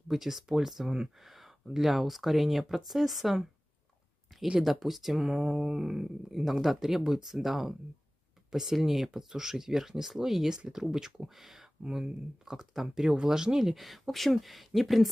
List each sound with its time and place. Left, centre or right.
0.1 s speech: centre
4.6 s speech: centre
6.4 s speech: centre
13.7 s speech: centre